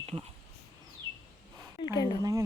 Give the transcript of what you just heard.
വഴുതനങ്ങ.